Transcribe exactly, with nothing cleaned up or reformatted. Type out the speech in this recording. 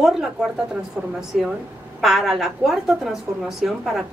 Por la Cuarta Transformación, para la Cuarta Transformación, para